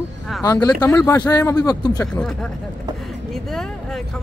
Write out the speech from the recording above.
आङ्ग्ले तमिळ् भाषायामपि वक्तुं शक्नोति। ഇത്.